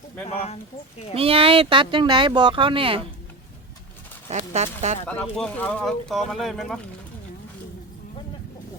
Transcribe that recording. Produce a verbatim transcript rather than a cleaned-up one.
แม่นบ่ มีไงตัดจังไดบอกเขาแน่ ตัดตัดตัด ตัดเอาพวงเอาเอาตอมันเลยแม่นบ่